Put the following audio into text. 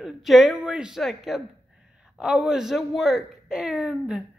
January 2nd, I was at work and